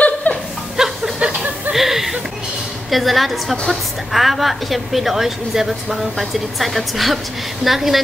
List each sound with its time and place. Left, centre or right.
0.3 s chuckle: left
0.7 s a sound: centre
2.9 s a woman's voice: centre